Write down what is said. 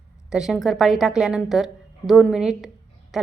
तर शंकरपाळी टाकल्यानंतर 2 मिनिट.